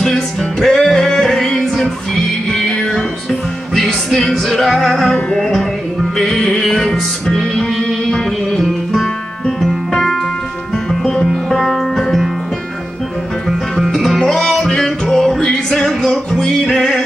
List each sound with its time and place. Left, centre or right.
0.0 s music: centre
2.7 s music: centre
3.3 s music: centre
11.4 s music: centre
13.9 s music: centre